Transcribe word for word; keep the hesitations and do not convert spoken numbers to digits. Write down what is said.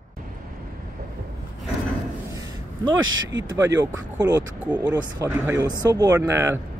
Nos, itt vagyok Kolodko orosz hadihajó szobornál.